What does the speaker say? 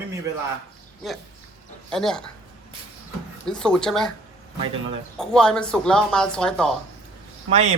ไม่มีเวลา เนี่ย ไอเนี่ย เป็นสูตรใช่ไหม ไม่ถึงอะไร คั่วให้มันสุกแล้วเอามาซอยต่อ ไม่